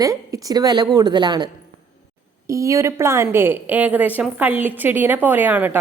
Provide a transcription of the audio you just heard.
ഇച്ചിരി വില കൂടുതലാണ്. ഈ ഒരു പ്ലാന്റ് ഏകദേശം കള്ളിച്ചെടീനെ പോലെയാണ് കേട്ടോ.